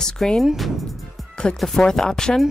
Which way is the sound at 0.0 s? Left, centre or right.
Centre.